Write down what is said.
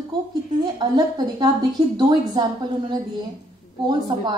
को कितने अलग तरीके, आप देखिए दो एग्जाम्पल उन्होंने दिए, पोल्स अपार्ट।